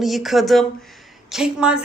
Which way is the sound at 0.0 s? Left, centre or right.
Centre.